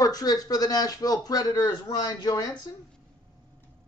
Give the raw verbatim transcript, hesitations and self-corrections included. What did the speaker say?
Portraits for the Nashville Predators, Ryan Johansen.